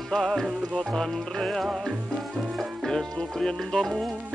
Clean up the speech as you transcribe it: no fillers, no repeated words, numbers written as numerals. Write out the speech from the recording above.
Algo tan real que sufriendo mucho.